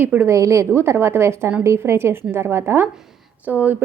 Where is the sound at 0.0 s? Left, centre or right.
Right.